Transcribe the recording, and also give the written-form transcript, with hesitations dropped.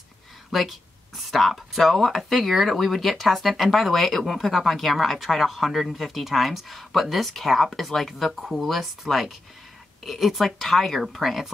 Like, stop. So I figured we would get tested. And by the way, it won't pick up on camera. I've tried 150 times, but this cap is like the coolest, like, it's like tiger print. It's